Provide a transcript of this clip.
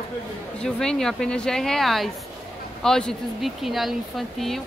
Juvenil, apenas R$ 10. Ó, gente, os biquíni ali infantil.